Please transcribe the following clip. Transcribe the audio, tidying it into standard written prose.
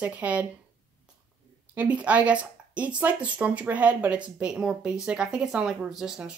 Sick head. Maybe, I guess, it's like the Stormtrooper head, but it's more basic. I think it's on like Resistance.